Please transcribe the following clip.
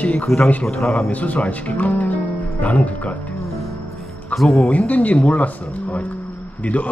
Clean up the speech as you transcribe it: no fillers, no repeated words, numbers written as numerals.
그 당시로 돌아가면 수술 안 시킬 것 같아. 나는 그럴 것 같아. 그러고 힘든지 몰랐어. 이게.